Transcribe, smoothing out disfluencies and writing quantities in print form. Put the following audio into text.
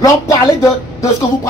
Leur parler de ce que vous